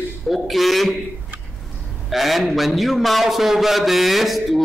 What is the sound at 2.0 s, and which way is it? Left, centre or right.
Speech, centre.